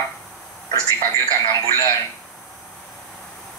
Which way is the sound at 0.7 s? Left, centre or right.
Left.